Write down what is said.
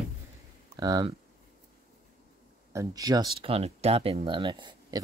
And just kind of dabbing them if